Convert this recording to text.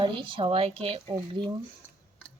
সবাইকে অগ্রিম।